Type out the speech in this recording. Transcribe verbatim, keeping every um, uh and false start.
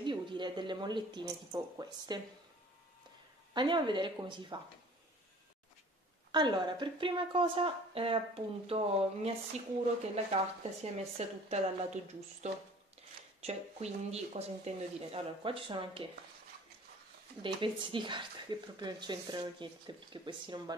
Utile delle mollettine tipo queste. Andiamo a vedere come si fa. Allora, per prima cosa, eh, appunto, mi assicuro che la carta sia messa tutta dal lato giusto. Cioè, quindi, cosa intendo dire? Allora, qua ci sono anche dei pezzi di carta che proprio non c'entrano niente, perché questi non vanno.